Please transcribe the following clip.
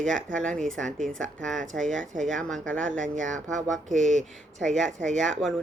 Jaya dharaṇī santin sadā, jaya jaya maṅkararaññā bhavagge, jaya jaya varuṇ.